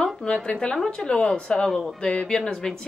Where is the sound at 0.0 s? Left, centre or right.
Centre.